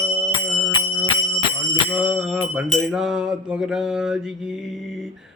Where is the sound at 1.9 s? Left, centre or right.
Centre.